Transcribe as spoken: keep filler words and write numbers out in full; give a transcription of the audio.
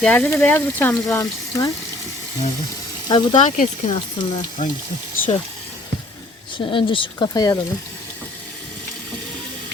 Yerde de beyaz bıçağımız varmış İsmail. Nerede? Ay bu daha keskin aslında. Hangisi? Şu. Şu önce şu kafayı alalım.